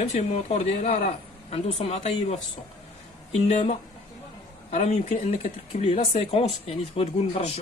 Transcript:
فهمتي؟ الموتور ديالها راه عنده سمعه طيبة في السوق، إنما راه يمكن انك تركب ليه la séquence، يعني تبغي تقول نرجع.